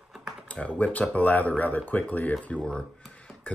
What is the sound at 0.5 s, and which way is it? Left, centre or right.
Speech, left.